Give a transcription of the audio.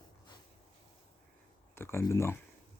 Така біда.